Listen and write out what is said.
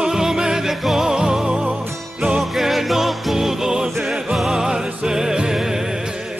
Me dejó lo que no pudo llevarse.